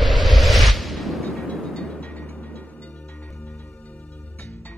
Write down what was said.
(no speech)